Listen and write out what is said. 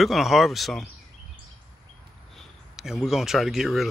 We're going to harvest some, and we're going to try to get rid of